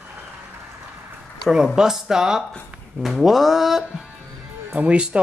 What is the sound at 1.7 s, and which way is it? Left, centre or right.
Speech, centre.